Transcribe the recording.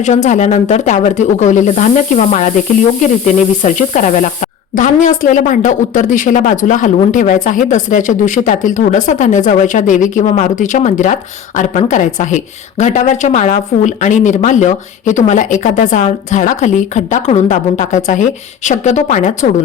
विसर्जन झाल्यानंतर त्यावरती उगवलेले धान्य किंवा माळा देखील योग्य रीतीने विसर्जित कराव्या लागतात. धान्य असलेलं भांडं उत्तर दिशेला बाजूला हलवून ठेवायचं आहे. दसऱ्याच्या दिवशी त्यातील थोडंसं धान्य जवळच्या देवी किंवा मारुतीच्या मंदिरात अर्पण करायचं आहे. घटावरच्या माळा, फूल आणि निर्माल्य हे तुम्हाला एखाद्या झाडाखाली खड्डा खणून दाबून टाकायचं आहे. शक्यतो पाण्यात सोडून.